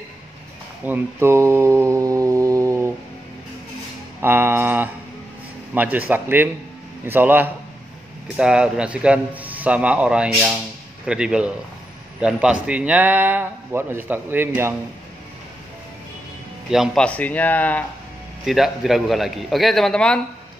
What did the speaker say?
Untuk Majelis Taklim, insya Allah kita donasikan sama orang yang kredibel dan pastinya buat Majelis Taklim yang pastinya tidak diragukan lagi. Oke teman-teman.